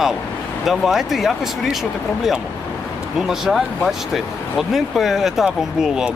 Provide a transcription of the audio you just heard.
Давайте якось вирішувати проблему. Ну, на жаль, бачите, одним етапом було.